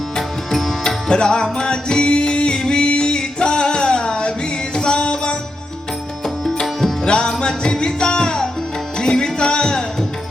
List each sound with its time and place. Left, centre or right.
0.5 s tabla: centre
1.1 s music: left
6.6 s music: centre